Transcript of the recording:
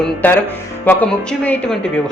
ఉంటారు. ఒక ముఖ్యమైనటువంటి